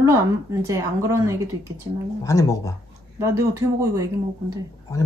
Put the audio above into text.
물론 이제 안 그런 애기도 있겠지만. 한 입 먹어봐. 나 내가 어떻게 먹어, 이거 애기 먹을 건데. 한 입.